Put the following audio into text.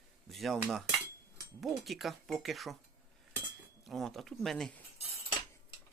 Взяв на болтика поки що. От, а тут в мене.